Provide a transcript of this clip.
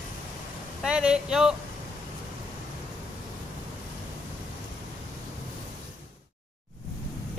Tadi, yuk.